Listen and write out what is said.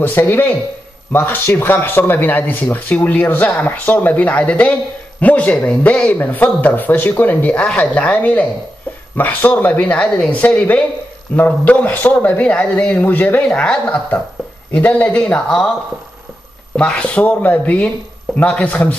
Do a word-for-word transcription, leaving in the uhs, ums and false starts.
سالبين، ما خصش يبقى محصور ما بين عددين سالبين، خص يولي يرجع محصور ما بين عددين موجبين. دائما في الظرف فاش يكون عندي أحد العاملين محصور ما بين عددين سالبين نردو محصور ما بين عددين موجبين عاد نأطر. إذا لدينا A محصور ما بين ناقص خمسة.